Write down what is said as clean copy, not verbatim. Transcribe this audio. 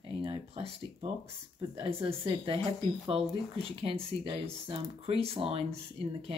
In a plastic box, but as I said, they have been folded because you can see those crease lines in the